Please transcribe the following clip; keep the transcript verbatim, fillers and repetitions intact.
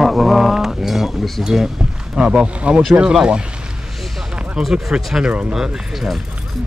Right, yeah, this is it. Alright, Bob, how much you want for that one? I was looking for a tenner on that. Ten.